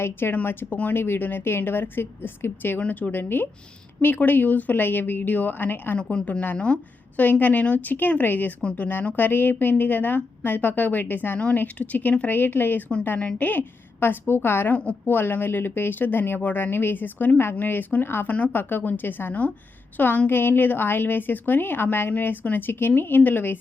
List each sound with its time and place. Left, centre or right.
0.0 s speech: left
6.1 s a woman's voice: centre; by 12.8 s left
13.1 s a woman's voice: centre
13.5 s speech: left